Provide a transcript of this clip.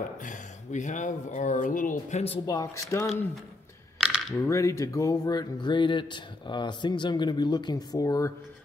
We have our little pencil box done. We're ready to go over it and grade it. Things I'm going to be looking for.